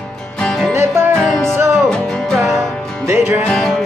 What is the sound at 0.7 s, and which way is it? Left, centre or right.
Music, right.